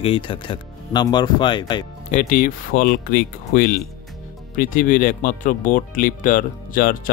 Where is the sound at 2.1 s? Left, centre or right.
Left.